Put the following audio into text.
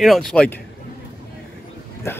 You know, it's like,